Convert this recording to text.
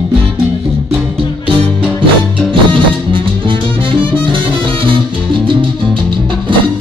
(no speech)